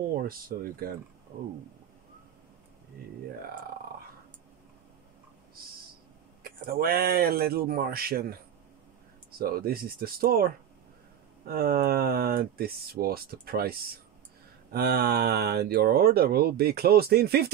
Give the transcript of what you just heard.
More so you can, oh yeah, get away, little Martian. So this is the store, and this was the price, and your order will be closed in 50.